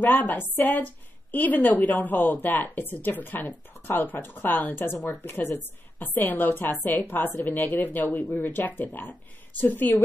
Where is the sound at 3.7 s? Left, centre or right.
Left.